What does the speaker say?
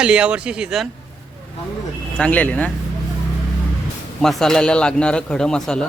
आली यावर्षी सीझन चांगली आली ना. मसाल्याला लागणारं खडं मसाला.